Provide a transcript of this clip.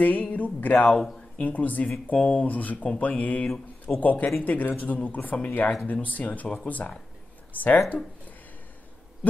Grau, inclusive cônjuge, companheiro ou qualquer integrante do núcleo familiar do denunciante ou acusado, certo?